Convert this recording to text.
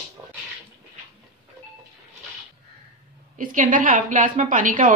इसके अंदर half glass मैं पानी का और।